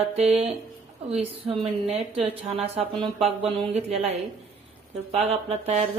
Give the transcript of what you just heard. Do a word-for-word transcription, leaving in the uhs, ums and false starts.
ते वीस मिनिट छान असा आपण पाक बनवून घेतलेला आहे. तर पाक आपला तयार.